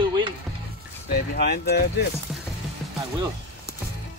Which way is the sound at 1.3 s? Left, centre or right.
Left.